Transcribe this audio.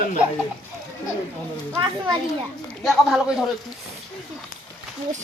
দেখো, ভালো করে ধরো একটু।